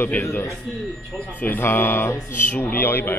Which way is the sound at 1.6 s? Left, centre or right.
Left.